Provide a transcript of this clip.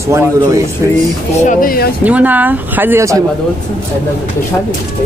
1 euro each, please. 你问他孩子要钱吗？ Adults and the child is.